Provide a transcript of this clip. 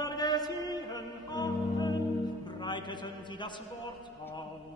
Gesehen hatten, breiteten sie das Wort aus.